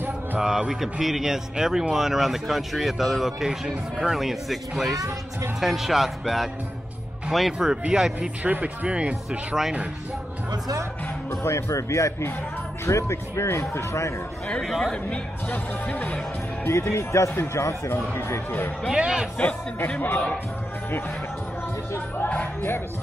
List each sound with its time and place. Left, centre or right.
0.4 s a man's voice: centre
7.5 s speech: centre
11.2 s speech: left
14.6 s a man's voice: centre
15.0 s speech: left
16.6 s speech: left
18.9 s speech: centre
19.3 s speech: centre
22.2 s speech: centre